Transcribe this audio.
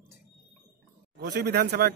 Ghosi Vidhan Sabha.